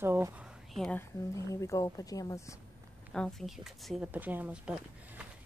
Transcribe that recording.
So, yeah, and here we go, pajamas. I don't think you could see the pajamas, but.